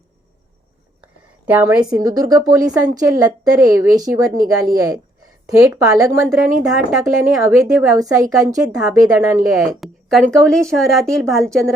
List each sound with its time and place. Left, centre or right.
1.0 s speech: centre
6.2 s a woman's voice: centre
7.9 s speech: centre
9.6 s a woman's voice: centre